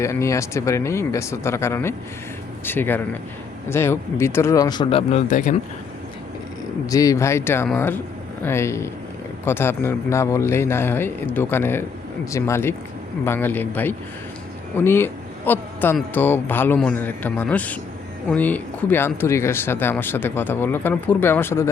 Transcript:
নিয়ে আসতে পারিনি ব্যস্ততার কারণে, সেই কারণে। যাই হোক, ভিতরের অংশটা আপনারা দেখেন। যে ভাইটা আমার এই কথা আপনার না বললেই না হয়, দোকানের যে মালিক বাঙালি এক ভাই, উনি অত্যন্ত ভালো মনের একটা মানুষ। উনি খুবই আন্তরিকের সাথে আমার সাথে কথা বললো, কারণ পূর্বে আমার সাথে।